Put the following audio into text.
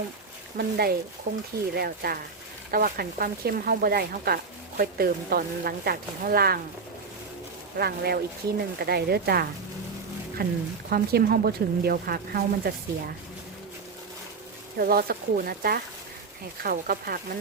มันได้คงที่แล้วจ้าแต่ว่าคันความเค็มเฮาบ่ได้เฮาก็ค่อยเติมตอนหลังจากที่เฮาล้างแล้วอีกทีหนึ่งก็ได้เด้อจ้า คันความเค็มเฮาบ่ถึงเดี๋ยวผักเฮามันจะเสีย เดี๋ยวรอสักครู่นะจ๊ะ ให้เข้ากับผักมัน